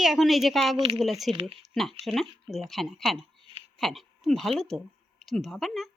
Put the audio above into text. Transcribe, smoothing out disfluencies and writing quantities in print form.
এখন এই যে কাগজগুলো ছিঁড়বে। না শোনা, এগুলো খায় না, খায় না, খায় না। তুমি ভালো তো, তুমি বাবা না।